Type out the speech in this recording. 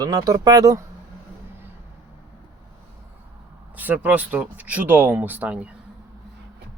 На торпеду. Все просто в чудовому стані.